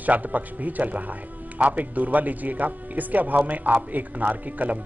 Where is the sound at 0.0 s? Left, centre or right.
Right.